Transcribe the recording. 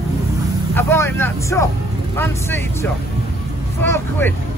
I bought him that top, Man City top, £4.